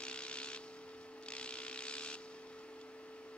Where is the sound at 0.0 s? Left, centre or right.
Left.